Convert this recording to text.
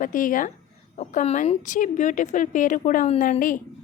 తీగ ఒక మంచి బ్యూటిఫుల్ పేరు కూడా ఉందండి.